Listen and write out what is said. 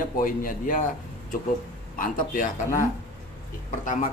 Poinnya dia cukup mantap ya, karena pertama.